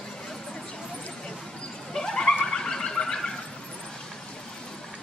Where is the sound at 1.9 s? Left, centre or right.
Centre.